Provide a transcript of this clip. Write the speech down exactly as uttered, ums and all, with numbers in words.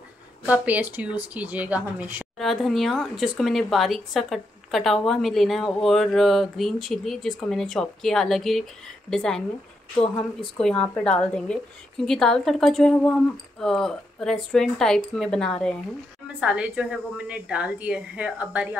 का paste use कीजिएगा हमेशा। हरा धनिया जिसको मैंने बारीक सा कट कटा हुआ हमें लेना है और ग्रीन चिल्ली जिसको मैंने चॉप किया अलग ही डिज़ाइन में, तो हम इसको यहाँ पे डाल देंगे क्योंकि दाल तड़का जो है वो हम रेस्टोरेंट टाइप में बना रहे हैं। मसाले जो है वो मैंने डाल दिए हैं। अब बारी।